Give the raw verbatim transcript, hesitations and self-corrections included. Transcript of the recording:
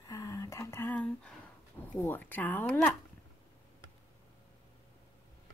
啊，看看火着了。